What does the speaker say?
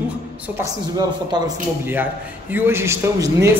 Sou Tarcísio Melo, fotógrafo imobiliário, e hoje estamos nesse